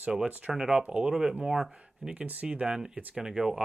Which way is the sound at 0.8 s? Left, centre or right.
Right.